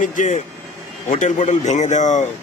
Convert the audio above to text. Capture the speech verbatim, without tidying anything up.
যে হোটেল ফোটেল ভেঙে দেওয়া।